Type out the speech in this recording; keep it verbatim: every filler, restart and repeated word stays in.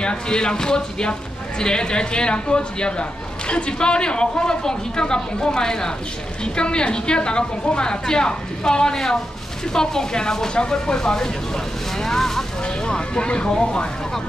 一个人拄一粒，一个一个一个人拄一粒啦。这一包你外口要磅鱼港，共磅看觅啦。鱼港你鱼囝逐个磅看觅啦，食一包按呢哦，这包磅起来若无超过八百，你无几箍我看。